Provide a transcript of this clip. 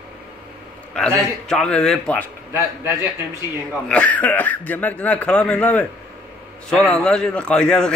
Ez ê çavê wê paş. Decê qêmişî yenga min. Demek dina kilamê nabe. Son anda jî li qayde.